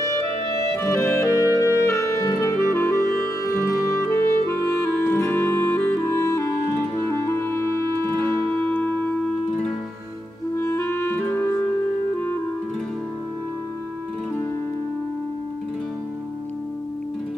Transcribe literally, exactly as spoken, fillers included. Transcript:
(no speech)